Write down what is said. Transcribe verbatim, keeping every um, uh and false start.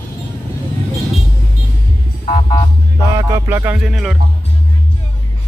Kita ke belakang sini lur.